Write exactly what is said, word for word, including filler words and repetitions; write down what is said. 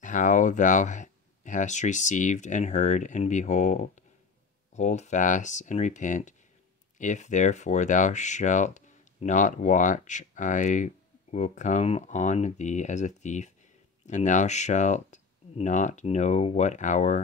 How thou hast received and heard, and behold, hold fast and repent. If therefore thou shalt not watch, I will come on thee as a thief, and thou shalt not know what hour.